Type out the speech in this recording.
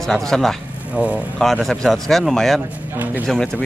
100-an lah. Oh. Kalau ada sapi 100 kan lumayan, dia bisa melihat sapi.